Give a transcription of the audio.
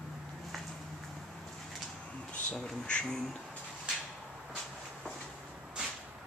Soda machine.